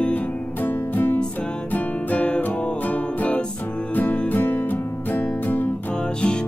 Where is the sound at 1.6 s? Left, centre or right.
Left.